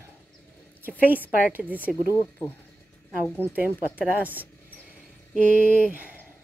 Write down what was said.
Que fez parte desse grupo há algum tempo atrás e